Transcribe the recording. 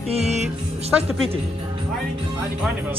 I šta ćete piti?